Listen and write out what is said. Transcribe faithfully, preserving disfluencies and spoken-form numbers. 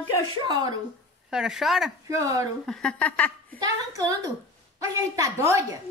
Que eu choro. A senhora chora? Choro. Tá arrancando. A gente tá doida?